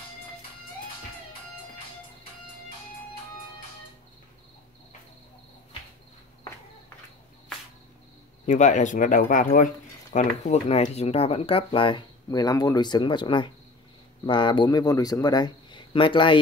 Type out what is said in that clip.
Như vậy là chúng ta đấu vào thôi. Còn cái khu vực này thì chúng ta vẫn cấp là 15V đối xứng vào chỗ này và 40V đối xứng vào đây. Mạch này.